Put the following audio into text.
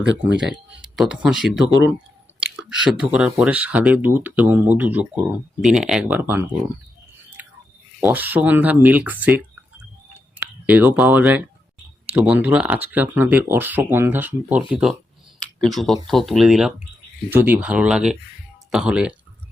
কমে যায় ততক্ষণ সিদ্ধ করুন। সেদ্ধ করার পরে স্বাদে দুধ এবং মধু যোগ করুন। দিনে একবার পান করুন। অশ্বগন্ধা মিল্ক শেক এগো পাওয়া যায়। তো বন্ধুরা, আজকে আপনাদের অশ্বগন্ধা সম্পর্কিত কিছু তথ্য তুলে দিলাম। যদি ভালো লাগে তাহলে।